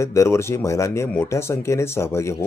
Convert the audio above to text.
दरवर्षी महिलांनी मोठ्या संख्येने सहभागी होऊन.